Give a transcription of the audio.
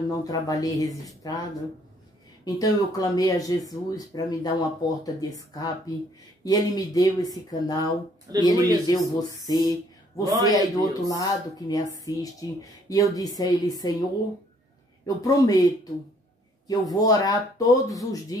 Não trabalhei registrado. Então eu clamei a Jesus para me dar uma porta de escape. E Ele me deu esse canal. Aleluia, e Ele me deu Jesus. Você aí do outro lado que me assiste. E eu disse a Ele: Senhor, eu prometo que eu vou orar todos os dias.